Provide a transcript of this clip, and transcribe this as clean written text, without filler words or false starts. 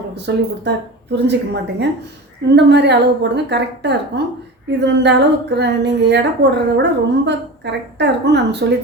உங்களுக்கு சொல்லி கொடுத்தா புரிஞ்சிக்க மாட்டீங்க. இந்த மாதிரி அளவு போடுங்க, கரெக்டாக இருக்கும். இது இந்த அளவுக்கு நீங்கள் எடை போடுறத விட ரொம்ப கரெக்டாக இருக்கும். நான் சொல்லி.